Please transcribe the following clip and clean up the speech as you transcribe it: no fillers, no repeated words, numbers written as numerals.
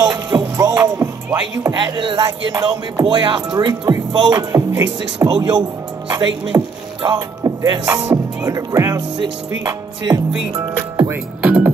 Your role. Why you acting like you know me, boy? I 334 864 your statement, dog. That's underground 6 feet, 10 feet. Wait.